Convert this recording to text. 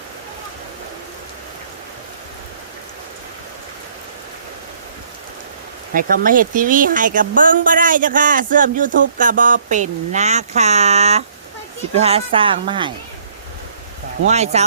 ให้เขามาเฮ็ดทีวีให้กับเบิ้งบ่ได้เจ้าค่ะ เสื่อม YouTube ก็บ่เป็นนะคะ สิไปหาสร้างมาให้ ห้วยสาว